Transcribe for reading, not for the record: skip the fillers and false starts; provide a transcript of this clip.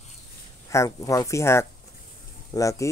Hàng Hoàng Phi Hạc là ký.